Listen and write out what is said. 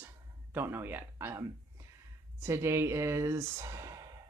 Don't know yet. Today is